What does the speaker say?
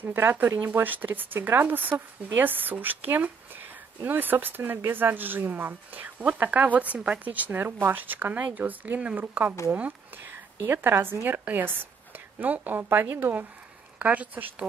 Температуре не больше 30 градусов, без сушки, ну и, собственно, без отжима. Вот такая вот симпатичная рубашечка. Она идет с длинным рукавом, и это размер S. Ну, по виду кажется, что